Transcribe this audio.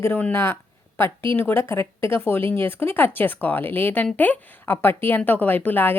దగ్గర ఉన్న పట్టీని కూడా కరెక్ట్గా ఫోల్డింగ్ చేసుకుని కట్ చేసుకోవాలి. లేదంటే ఆ పట్టీ అంతా ఒకవైపు లాగే.